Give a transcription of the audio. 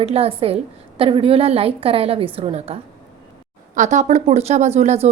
आवडला असेल तर व्हिडिओला लाईक करायला विसरू नका. आता आपण पुढच्या बाजूला जो